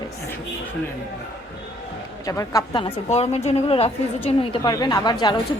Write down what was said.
এটা আবার কাপ্তান আছে, গরমের জন্য এগুলো রাফ ইউজের জন্য নিতে পারবেন। আবার যারা হচ্ছে